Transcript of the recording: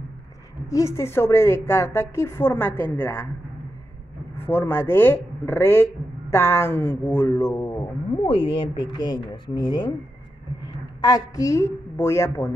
Y este sobre de carta, ¿qué forma tendrá? Forma de rectángulo. Muy bien, pequeños, miren. Aquí voy a poner.